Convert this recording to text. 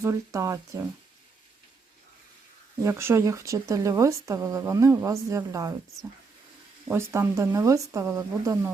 Результатів. Якщо їх вчителі виставили, вони у вас з'являються. Ось там, де не виставили, буде 0.